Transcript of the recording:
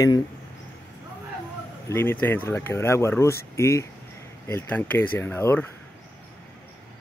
En límites entre la quebrada Guarruz y el tanque desalinador.